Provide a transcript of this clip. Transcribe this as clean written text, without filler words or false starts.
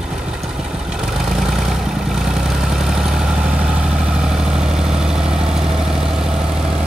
(no speech)